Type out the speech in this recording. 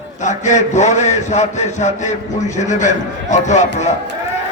তাকে ধরে সাথে সাথে পুলিশে দেবেন অথবা আপনারা।